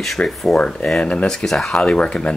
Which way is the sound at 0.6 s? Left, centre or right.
Centre.